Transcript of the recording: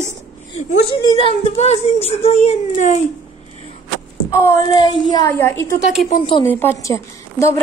Włożyli nam dwa Zinxy do jednej. Ole jaja. I to takie pontony, patrzcie. Dobra.